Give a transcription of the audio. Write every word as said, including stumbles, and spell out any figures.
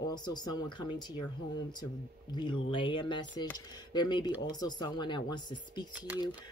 Also someone coming to your home to relay a message. There may be also someone that wants to speak to you.